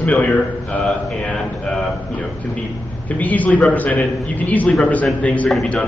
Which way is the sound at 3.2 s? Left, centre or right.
Centre.